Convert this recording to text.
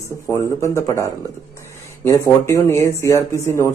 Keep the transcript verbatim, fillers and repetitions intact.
ഫോണിൽ ബന്ധപ്പെടാറുള്ളത്. ഇങ്ങനെ forty one A C R P C.